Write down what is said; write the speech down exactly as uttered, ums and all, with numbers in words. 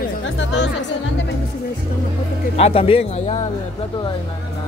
No está todo servido, mándeme. Ah, también, allá en el plato, en la, en la